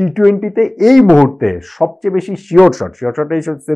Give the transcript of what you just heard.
টি-20তে এই মুহূর্তে সবচেয়ে বেশি শিওর শট এই।